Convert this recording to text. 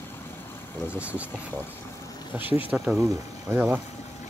Elas assustam fácil. Tá cheio de tartaruga, olha lá.